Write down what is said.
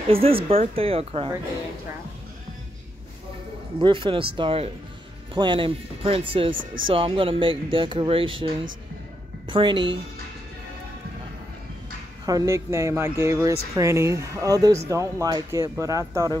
Is this birthday or craft? Birthday and craft. We're finna start planning Princess, so I'm gonna make decorations. Prinny, her nickname I gave her is Prinny. Others don't like it, but I thought it